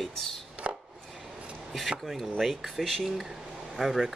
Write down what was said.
If you're going lake fishing, I would recommend.